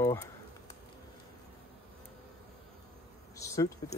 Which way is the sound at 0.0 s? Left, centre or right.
Centre.